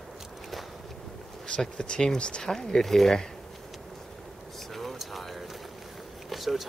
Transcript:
Looks like the team's tired here. So tired. So tired.